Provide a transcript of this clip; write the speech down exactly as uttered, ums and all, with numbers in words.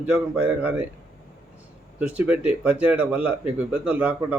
ఉద్యోగం పైన కానీ దృష్టి పెట్టి పనిచేయడం వల్ల మీకు ఇబ్బందులు రాకుండా.